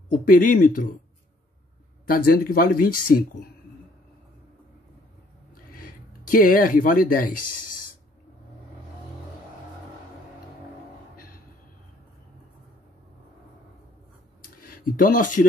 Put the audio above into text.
O perímetro está dizendo que vale 25. QR vale 10. Então, nós tiramos.